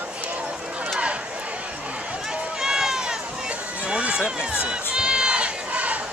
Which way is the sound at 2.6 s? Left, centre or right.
Centre.